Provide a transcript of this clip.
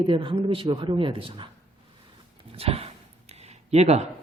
대한 항등식을 활용해야 되잖아. 자, 얘가